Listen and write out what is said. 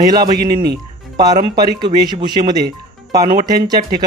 महिला भगिनींनी पारंपरिक वेशभूषेमध्ये पानवठ्यांच्या ठिकाणी.